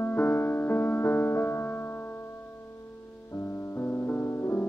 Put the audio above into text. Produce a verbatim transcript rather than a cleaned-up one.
(no speech)